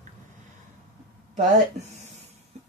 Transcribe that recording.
But